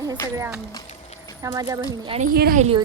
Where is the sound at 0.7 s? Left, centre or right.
Centre.